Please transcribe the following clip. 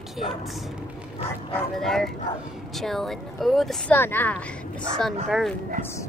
Kids over there chilling. Oh, the sun. Ah, the sun burns.